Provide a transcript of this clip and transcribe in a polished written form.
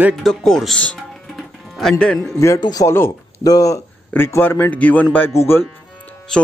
Select the course and then we have to follow the requirement given by Google. So